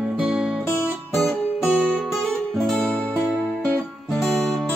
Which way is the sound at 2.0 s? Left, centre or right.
Centre.